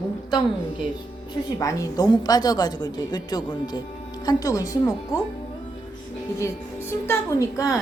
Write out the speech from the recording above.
몽땅 이게 숱이 많이 너무 빠져가지고 이제 이쪽은 이제 한쪽은 심었고, 이게 심다 보니까.